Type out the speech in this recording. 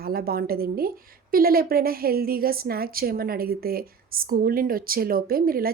చాలా బాగుంటుందండి. పిల్లలు ఎప్పుడైనా హెల్తీగా స్నాక్ చేయమని అడిగితే స్కూల్ నుండి వచ్చేలోపే మీరు ఇలా